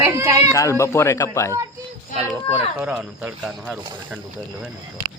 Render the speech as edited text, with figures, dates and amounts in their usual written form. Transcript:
કાલ બપોરે કપાય, કાલ બપોરે ખવડાવવાનું, તડકાનું સારું પડે, ઠંડુ કરેલું હોય ને તો.